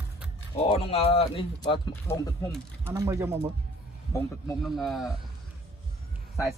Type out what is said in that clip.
អូនោះនេះបើបងទឹកឃុំ អាហ្នឹងមើលយកមកមើល បងទឹកឃុំហ្នឹង។